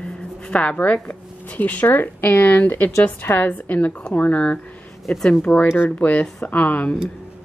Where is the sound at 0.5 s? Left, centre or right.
Left.